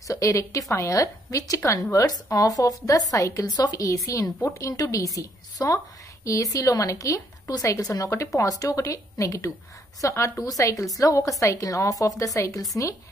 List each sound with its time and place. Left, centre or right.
0.1 s a woman's voice: left
2.0 s a woman's voice: left